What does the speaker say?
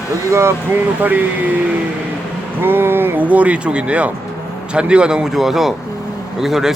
여기가 부흥 로타리 부흥 오거리 쪽인데요. 잔디가 너무 좋아서 여기서.